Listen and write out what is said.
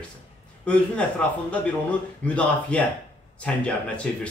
Özünün ətrafında bir onu müdafiə səngərinə çevirsin.